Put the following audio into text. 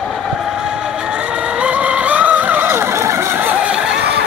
(no speech)